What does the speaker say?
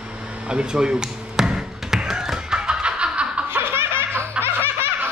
I will show you.